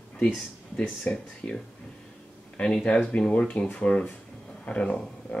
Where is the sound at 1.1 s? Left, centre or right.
Left.